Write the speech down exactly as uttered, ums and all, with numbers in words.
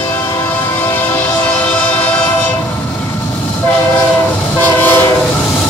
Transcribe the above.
(no speech)